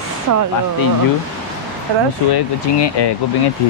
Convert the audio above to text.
Solo. Pas tinju. Terus? Musuhnya kucingnya, kupingnya.